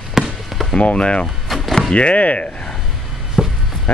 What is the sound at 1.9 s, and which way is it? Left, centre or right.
Speech, left.